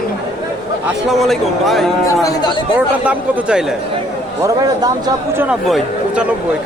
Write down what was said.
আসসালামু আলাইকুম ভাই, বড়টার দাম কত চাইলে? বড় ভাইয়ের দাম চা 95। 95।